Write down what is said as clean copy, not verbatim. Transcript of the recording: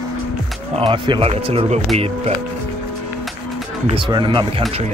Oh, I feel like that's a little bit weird, but I guess we're in another country.